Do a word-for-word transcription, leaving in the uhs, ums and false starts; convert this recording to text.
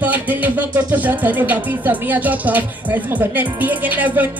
Off, deliver, go push out, and never piece of me a drop off. Rise my gun and be a girl I run.